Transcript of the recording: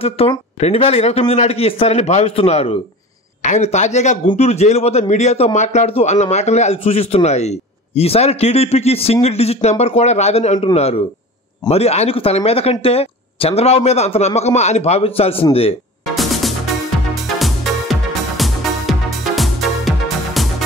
నేతృత్వం 2029 నాటికి ఇస్తారని భావిస్తున్నారు. ఆయన తాజాగా గుంటూరు జైలు వద్ద మీడియాతో మాట్లాడుతూ అన్న మాటలే అది సూచిస్తున్నాయి. ఈసారి టీడీపీకి single digit number కూడా రాదని అంటున్నారు. మరి ఆయనకు తన మీద కంటే చంద్రబాబు మీద అంత నమ్మకమా అని భావించాల్సిందే.